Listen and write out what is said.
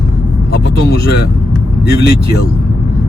А потом уже и влетел.